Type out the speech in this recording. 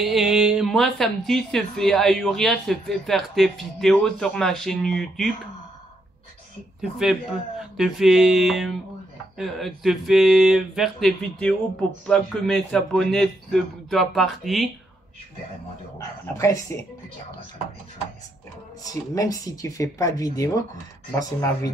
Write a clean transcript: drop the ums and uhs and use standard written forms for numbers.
Et moi, samedi, je fais Ayuria, je fais faire des vidéos sur ma chaîne YouTube. Je fais faire des vidéos pour pas que mes abonnés soient partis. Après, même si tu fais pas de vidéo, bon, c'est ma vidéo.